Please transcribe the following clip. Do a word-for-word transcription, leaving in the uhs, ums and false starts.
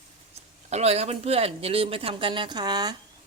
อร่อยครับเพื่อนๆ อย่าลืมไปทำกันนะคะ